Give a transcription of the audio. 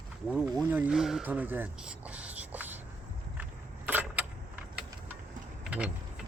5년 이후부터는 이제. 응.